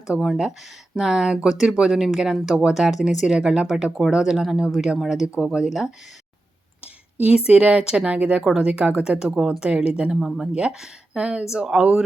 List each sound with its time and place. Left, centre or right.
0.9 s speech: centre
6.8 s speech: right
11.2 s speech: right